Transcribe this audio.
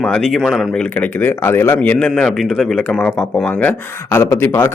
அதிகமான நன்மைகள் கிடைக்குது. அதெல்லாம் என்னென்ன அப்படின்றத விளக்கமாக பார்ப்போம் வாங்க. அதை பற்றி பார்க்க.